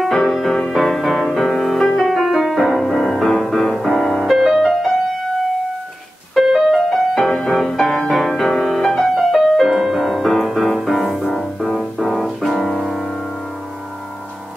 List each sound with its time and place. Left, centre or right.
0.0 s music: centre
6.7 s music: centre